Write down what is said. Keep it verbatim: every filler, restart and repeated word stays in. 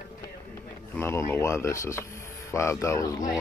And I don't know why this is five dollars more.